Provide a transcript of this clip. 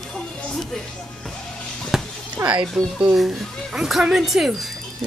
Hi, boo boo. I'm coming too.